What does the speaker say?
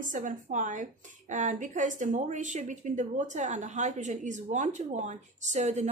75, and because the mole ratio between the water and the hydrogen is 1 to 1, so the